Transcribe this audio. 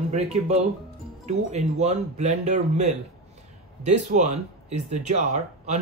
Unbreakable 2-in-1 blender mill. This one is the jar.